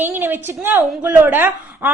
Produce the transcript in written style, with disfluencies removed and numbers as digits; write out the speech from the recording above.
வச்சுக்கோங்க, உங்களோட.